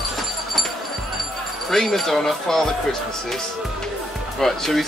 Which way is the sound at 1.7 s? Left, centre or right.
Centre.